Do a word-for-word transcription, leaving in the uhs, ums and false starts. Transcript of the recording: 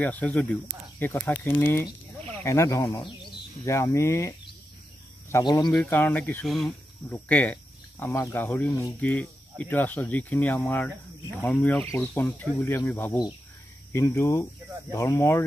আছে যদিও সেই কথাখিনি এনেধৰণৰ যে আমি স্বাৱলম্বীৰ কাৰণে কিছু লোকে আমাৰ গাহৰি, মুৰ্গী ইতিবাচক যিখিনি আমাৰ ধৰ্মীয় পৰিপন্থী বুলি আমি ভাবোঁ, হিন্দু ধৰ্মৰ।